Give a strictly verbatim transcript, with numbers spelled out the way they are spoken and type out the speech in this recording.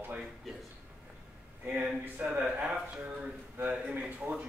Plate? Yes. And you said that after the inmate told you